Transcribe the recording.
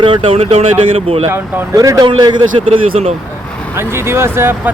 ഓരോ town town ആയിട്ട് അങ്ങനെ പോലെ. ഒരു ടൗണിൽ ഏകദേശം എത്ര ദിവസം ഉണ്ടാവും? 5 ദിവസം.